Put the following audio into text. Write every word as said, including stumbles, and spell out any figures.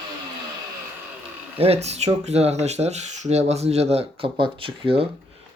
Evet, çok güzel arkadaşlar. Şuraya basınca da kapak çıkıyor.